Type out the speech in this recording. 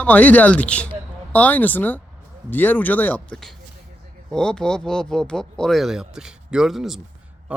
Yamayı deldik. Aynısını diğer uca da yaptık. Hop hop hop hop hop oraya da yaptık. Gördünüz mü?